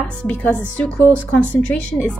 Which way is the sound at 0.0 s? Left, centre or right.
Left.